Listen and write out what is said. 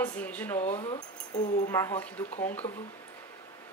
De novo, o marrom aqui do côncavo.